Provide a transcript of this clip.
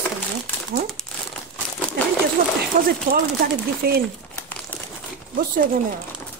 اهو. طب انت يا سوسة بتحفظي التوابل بتاعتك دي فين؟ بصوا يا جماعة.